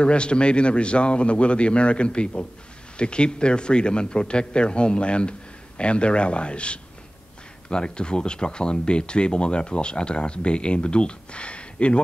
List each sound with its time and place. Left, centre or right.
0.0 s speech: left